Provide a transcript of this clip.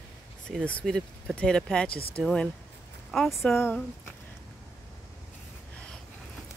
See, the sweet potato patch is doing awesome.